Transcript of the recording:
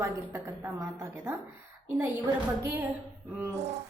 ಆಗಿರ್ತಕ್ಕಂಥ ಮಾತಾಗ್ಯದ. ಇನ್ನು ಇವರ ಬಗ್ಗೆ.